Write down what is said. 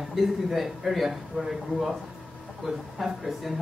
Basically, the area where I grew up was half Christian,